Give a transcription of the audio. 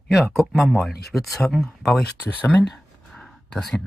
Ja, gucken wir mal. Ich würde sagen, baue ich zusammen. Da sind